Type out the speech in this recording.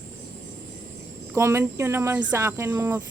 Comment nyo naman sa akin, mga